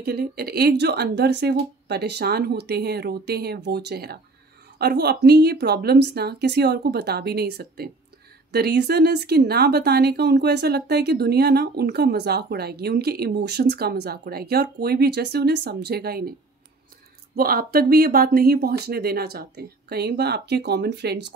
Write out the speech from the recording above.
के लिए, और एक जो अंदर से वो परेशान होते हैं, रोते हैं, वो चेहरा। और वो अपनी ये प्रॉब्लम्स ना किसी और को बता भी नहीं सकते। The reason is कि ना बताने का उनको ऐसा लगता है कि दुनिया ना उनका मजाक उड़ाएगी, उनके इमोशंस का मजाक उड़ाएगी और कोई भी जैसे उन्हें समझेगा ही नहीं। वो आप तक भी ये बात नहीं पहुंचने देना चाहते हैं। कई बार आपके कॉमन फ्रेंड्स।